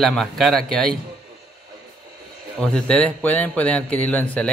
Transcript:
La más cara que hay. O si ustedes pueden, pueden adquirirlo en Select.